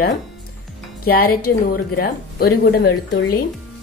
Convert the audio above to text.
Carrot 100 gram, ഒരു കൂടം വെളുത്തുള്ളി.